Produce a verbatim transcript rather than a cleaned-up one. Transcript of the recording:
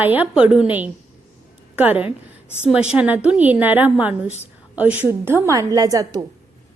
पाया पडू नये, कारण स्मशानातून येणारा माणूस अशुद्ध मानला जातो.